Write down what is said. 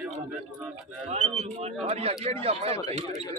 ماریا کیڑی آ میں۔